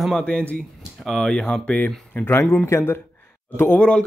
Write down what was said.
हम आते हैं जी यहाँ पे ड्राइंग रूम के अंदर। तो ओवरऑल।